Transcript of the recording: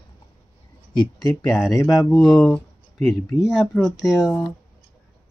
इतने प्यारे बाबू हो, फिर भी आप रोते हो।